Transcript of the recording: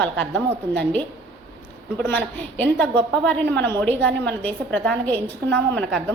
వాళ్ళకి అర్థమవుతుందండి. ఇప్పుడు మనం ఎంత గొప్పవారిని మన మోడీ గారిని మన దేశ ప్రధానిగా ఎంచుకున్నామో మనకు అర్థం.